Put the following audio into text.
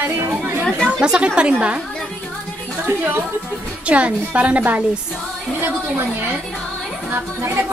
Masakit pa rin ba? Tiyan, parang nabalis. Hindi nagutuman yan?